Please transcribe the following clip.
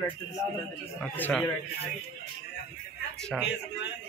अच्छा।